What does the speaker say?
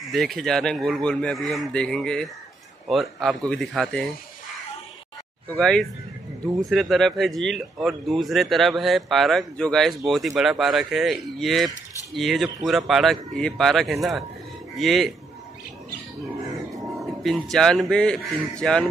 देखे जा रहे हैं गोल गोल में, अभी हम देखेंगे और आपको भी दिखाते हैं। तो गाइस दूसरे तरफ है झील और दूसरे तरफ है पार्क, जो गाइस बहुत ही बड़ा पार्क है। ये जो पूरा पार्क, ये पार्क है ना, ये 95।